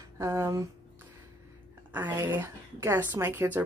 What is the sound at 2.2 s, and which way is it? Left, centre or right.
Speech, right.